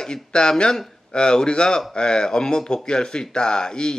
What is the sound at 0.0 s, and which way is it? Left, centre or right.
A man's voice, left.